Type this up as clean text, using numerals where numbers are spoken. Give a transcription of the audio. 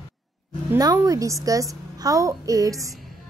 Now we discuss how AIDS.